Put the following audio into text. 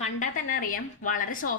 കണ്ടാൽ തന്നെ അറിയാം വളരെ സോഫ്റ്റ്.